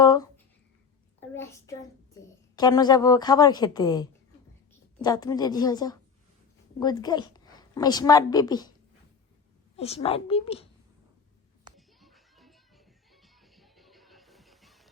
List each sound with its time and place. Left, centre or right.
0.0 s a sound: centre
1.3 s a child's voice: centre
9.7 s a woman's voice: centre
11.9 s music: centre